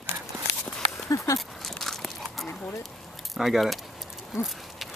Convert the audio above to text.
You hold it? I got it.